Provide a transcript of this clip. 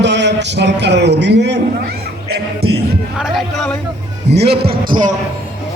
সরকারের অধীনে একটি নিরপেক্ষ।